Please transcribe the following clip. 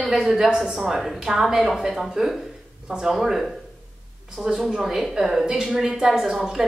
Mauvaise odeur, ça sent le caramel en fait un peu. Enfin c'est vraiment la sensation que j'en ai. Dès que je me l'étale, ça sent toute la